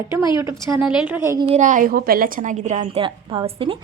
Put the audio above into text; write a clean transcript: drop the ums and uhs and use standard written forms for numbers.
To my YouTube channel. ಎಲ್ಲರೂ ಹೇಗಿದ್ದೀರಾ? I hope ಎಲ್ಲ ಚೆನ್ನಾಗಿದ್ದೀರಾ ಅಂತ ಭಾವಿಸ್ತೀನಿ.